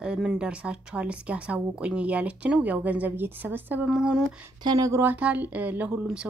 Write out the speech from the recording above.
ምን ደርሳችኋል? እስኪ አሳውቁኝ እያለች ነው። ያው ገንዘብ እየተሰበሰበ መሆኑ ተነግሯታል። ለሁሉም ሰው።